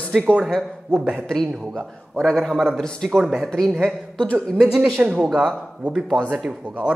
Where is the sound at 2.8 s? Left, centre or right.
Centre.